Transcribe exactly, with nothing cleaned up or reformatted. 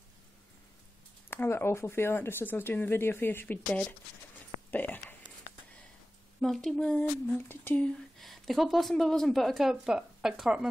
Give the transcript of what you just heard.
I have that awful feeling just as I was doing the video for you, I should be dead. But yeah. Multi one, multi two. They're called Blossom Bubbles and Buttercup, but I can't remember.